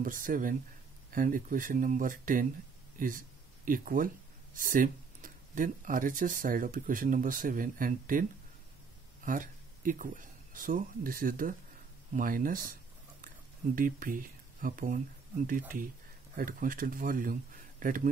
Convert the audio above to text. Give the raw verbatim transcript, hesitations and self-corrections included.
Seven and equation number ten is equal, same. Then R H S side of equation number seven and ten are equal. So this is the minus dP upon dt at constant volume. That means.